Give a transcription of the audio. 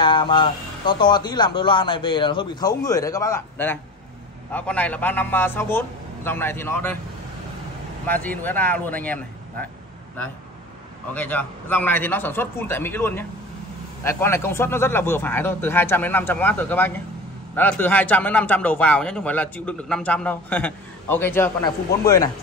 Mà to to tí làm đôi loa này về là hơi bị thấu người đấy các bác ạ. Đây này. Đó, con này là 3564. Dòng này thì nó đây, Made in USA luôn anh em này. Đấy. Đấy. Ok chưa? Dòng này thì nó sản xuất full tại Mỹ luôn nhé. Đấy, con này công suất nó rất là vừa phải thôi, từ 200 đến 500W rồi các bác nhé. Đó là từ 200 đến 500 đầu vào nhé, chứ không phải là chịu đựng được 500 đâu. Ok chưa? Con này full 40 này.